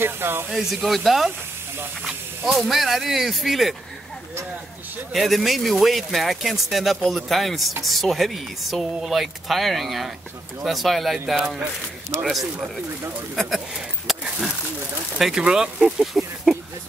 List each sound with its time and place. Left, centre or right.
0.0 s speech: right
0.5 s speech: centre
5.1 s speech: centre
14.1 s a sound: centre
15.1 s speech: centre